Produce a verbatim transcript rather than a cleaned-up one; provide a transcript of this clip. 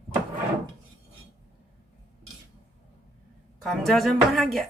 감자 전분 한 개.